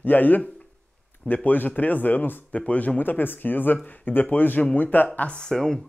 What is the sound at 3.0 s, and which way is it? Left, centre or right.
Speech, left.